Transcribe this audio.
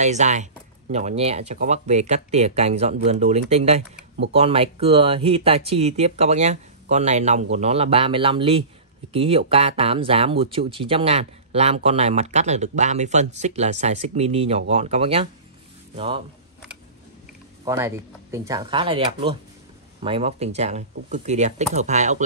Tay dài, nhỏ nhẹ cho các bác về cắt tỉa cành, dọn vườn đồ linh tinh đây. Một con máy cưa Hitachi tiếp các bác nhé. Con này nòng của nó là 35 ly, ký hiệu K8, giá 1.900.000. Làm con này mặt cắt là được 30 phân, xích là xài xích mini nhỏ gọn các bác nhé. Đó. Con này thì tình trạng khá là đẹp luôn. Máy móc tình trạng này cũng cực kỳ đẹp, tích hợp hai ốc.